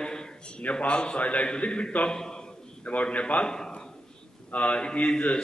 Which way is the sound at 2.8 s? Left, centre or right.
Left.